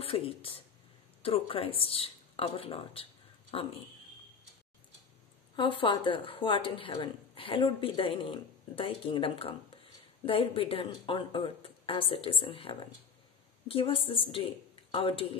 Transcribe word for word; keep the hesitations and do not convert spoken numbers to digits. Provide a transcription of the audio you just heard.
Faith through Christ our Lord. Amen. Our Father, who art in heaven, hallowed be thy name. Thy kingdom come. Thy will be done on earth as it is in heaven. Give us this day our daily